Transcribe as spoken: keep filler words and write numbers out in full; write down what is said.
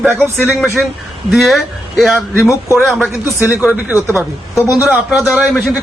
Vacuum ceiling machine দিয়ে air remove করে আমরা কিন্তু সিলিং করে বিক্রি করতে পারবি। তো বন্ধুরা, আপনারা যারা এই মেশিনটি